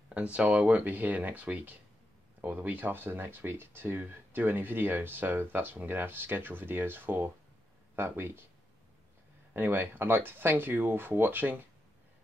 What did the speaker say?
And so I won't be here next week, or the week after the next week, to do any videos, so that's what I'm going to have to schedule videos for that week. Anyway, I'd like to thank you all for watching.